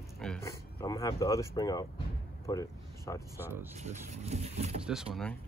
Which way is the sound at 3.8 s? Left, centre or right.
Right.